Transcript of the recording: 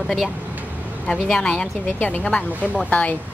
Motor điện. Ở video này em xin giới thiệu đến các bạn một cái bộ tời.